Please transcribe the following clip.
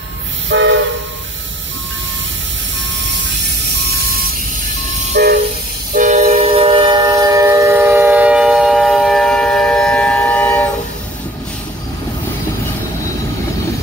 (no speech)